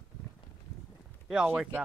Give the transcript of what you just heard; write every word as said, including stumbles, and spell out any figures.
It all works out.